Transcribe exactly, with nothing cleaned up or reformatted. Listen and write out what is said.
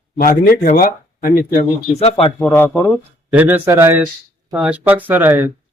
मागणी ठेवा, आम्ही त्या गोष्टीचा पाठपुरावा करू. ढेबे सर आहेत, अशफाक सर आहेत.